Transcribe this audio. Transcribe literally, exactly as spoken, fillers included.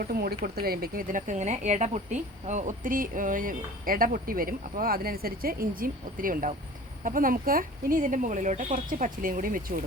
മൂടി കൊടുത്ത് കഴിയുമ്പോഴേക്കും ഇതിനൊക്കെ ഇങ്ങനെ എട പൊട്ടി ഒത്തിരി എട പൊട്ടി വരും. അപ്പോൾ അതിനനുസരിച്ച് ഇഞ്ചിയും ഒത്തിരി ഉണ്ടാവും. അപ്പോൾ നമുക്ക് ഇനി ഇതിന്റെ മുകളിലോട്ട് കുറച്ച് പച്ചിലയും കൂടി വെച്ച് കൊടുക്കാം.